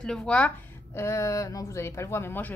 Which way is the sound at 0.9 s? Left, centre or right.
Left.